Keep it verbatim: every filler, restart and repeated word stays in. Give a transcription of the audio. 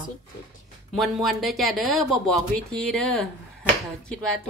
ม่วนๆเด้อจ้าเด้อบ่บอกวิธีเด้อ คิดว่า